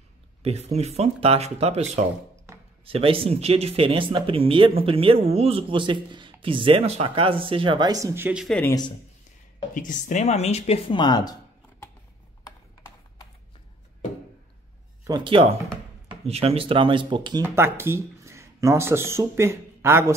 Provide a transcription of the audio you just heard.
Perfume fantástico, tá, pessoal? Você vai sentir a diferença no primeiro uso que você fizer na sua casa, você já vai sentir a diferença. Fica extremamente perfumado. Então aqui, ó, a gente vai misturar mais um pouquinho. Tá aqui nossa super água.